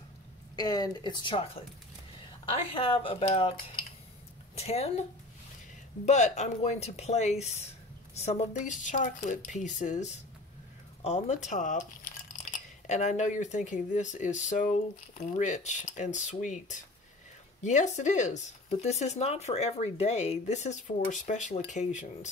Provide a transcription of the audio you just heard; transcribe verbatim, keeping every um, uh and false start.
And it's chocolate. I have about ten, but I'm going to place some of these chocolate pieces on the top. And I know you're thinking this is so rich and sweet. Yes, it is, but this is not for every day. This is for special occasions.